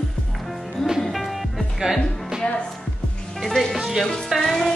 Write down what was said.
It's good? Yes. Is it juicy?